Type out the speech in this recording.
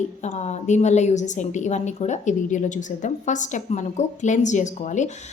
దీనివల్ల యూజెస్ ఏంటి, ఇవన్నీ కూడా ఈ వీడియోలో చూసేద్దాం. ఫస్ట్ స్టెప్ మనకు క్లెన్స్ చేసుకోవాలి.